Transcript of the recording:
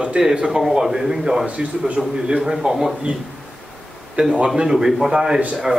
Og derefter kommer Rolf Elling, der var hans sidste personlige elev. Han kommer i den 8. november. Der er